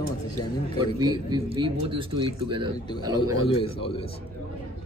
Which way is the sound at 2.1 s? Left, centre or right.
Right.